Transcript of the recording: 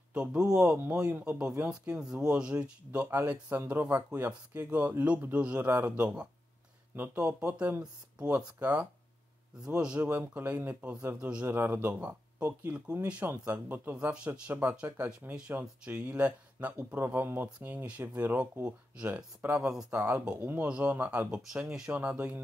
To było moim obowiązkiem złożyć do Aleksandrowa Kujawskiego lub do Żyrardowa. No to potem z Płocka złożyłem kolejny pozew do Żyrardowa. Po kilku miesiącach, bo to zawsze trzeba czekać miesiąc czy ile na uprawomocnienie się wyroku, że sprawa została albo umorzona, albo przeniesiona do